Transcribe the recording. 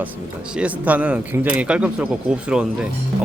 같습니다. 시에스타는 굉장히 깔끔스럽고 고급스러운데.